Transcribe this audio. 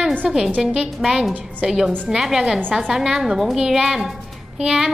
Xuất hiện trên Geekbench, sử dụng Snapdragon 665 và 4GB RAM. Thì ngày.